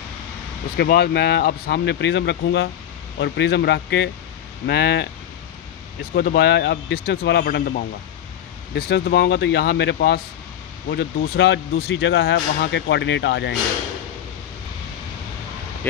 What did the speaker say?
उसके बाद मैं अब सामने प्रिज्म रखूँगा और प्रिज्म रख के मैं इसको दबाया, अब डिस्टेंस वाला बटन दबाऊँगा। डिस्टेंस दबाऊँगा तो यहाँ मेरे पास वो जो दूसरी जगह है वहाँ के कोऑर्डिनेट आ जाएंगे। ये।